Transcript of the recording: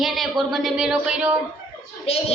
એને પોરબંદર મેળો કર્યો.